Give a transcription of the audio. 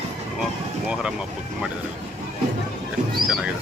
ಮೊಹರಂ ಹಬ್ಬಕ್ಕೆ ಮಾಡಿದ್ದಾರೆ. ಎಷ್ಟು ಚೆನ್ನಾಗಿದೆ.